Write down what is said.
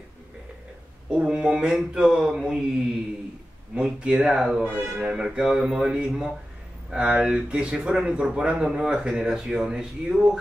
Hubo un momento muy, muy quedado en el mercado del modelismo al que se fueron incorporando nuevas generaciones y hubo